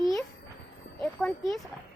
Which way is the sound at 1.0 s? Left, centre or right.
Centre.